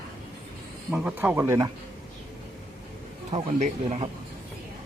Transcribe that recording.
มันก็เท่ากันเลยนะ เท่ากันเดะเลยนะครับ